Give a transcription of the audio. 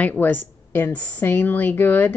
Was insanely good.